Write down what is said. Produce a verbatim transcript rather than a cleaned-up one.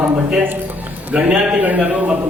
ಸಮಾರಂಭಕ್ಕೆ ಗಣ್ಯಾತಿ ಗಣ್ಯರು ಮತ್ತು.